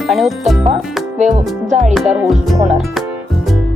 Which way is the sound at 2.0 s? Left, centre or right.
Centre.